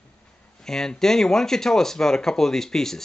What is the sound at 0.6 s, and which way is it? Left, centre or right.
Speech, centre.